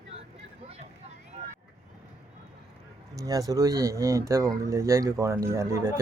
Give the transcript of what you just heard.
ဒီနေရာဆိုလို့ရှိရင်ဓာတ်ပုံလေးလည်းရိုက်လို့ကောင်းတဲ့နေရာလေးပဲ။